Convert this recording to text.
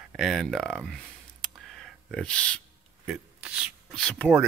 And it's supported.